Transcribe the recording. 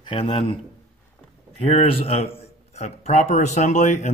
And then here is a proper assembly, and